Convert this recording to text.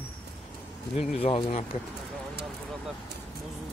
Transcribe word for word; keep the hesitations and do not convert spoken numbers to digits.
Dümdüz ağzına hakikaten. O zamanlar buralar buzul.